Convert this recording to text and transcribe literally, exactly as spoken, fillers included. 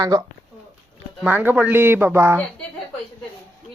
मांग मांग पडली बाबा. दे दे पैसे दे.